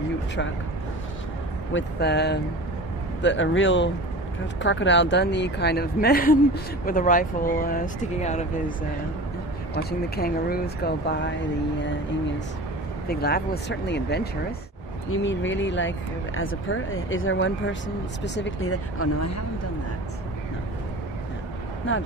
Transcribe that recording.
Ute truck with a real Crocodile Dundee kind of man with a rifle sticking out of his, watching the kangaroos go by, the emus. I think that was certainly adventurous. You mean really like as a is there one person specifically that, oh no, I haven't done that. No. Not.